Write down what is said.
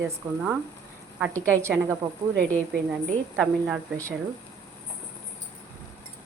చేసుకుందాం. అరటికాయ శనగపప్పు రెడీ అయిపోయిందండి, తమిళనాడు స్పెషల్.